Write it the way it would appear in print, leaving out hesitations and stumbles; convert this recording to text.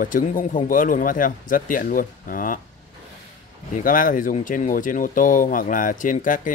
Quả trứng cũng không vỡ luôn các bác, theo rất tiện luôn. Đó. Thì các bác có thể dùng trên ngồi trên ô tô hoặc là trên các cái.